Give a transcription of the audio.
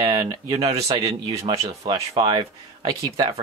And you'll notice I didn't use much of the Flesh 5. I keep that for